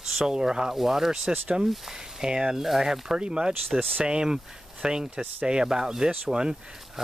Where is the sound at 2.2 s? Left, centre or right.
Centre.